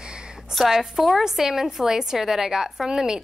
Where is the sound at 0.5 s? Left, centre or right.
Centre.